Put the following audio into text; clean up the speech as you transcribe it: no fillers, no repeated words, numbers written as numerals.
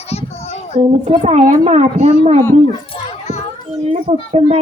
എനിക്ക് പഴം മാത്രം മതി. ഇന്ന് പുട്ടും.